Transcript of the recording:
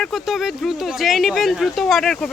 করতে হবে দ্রুত, যেই নেবেন দ্রুত অর্ডার করবেন।